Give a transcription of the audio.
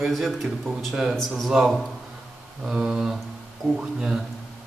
Розетки, то получается зал, кухня.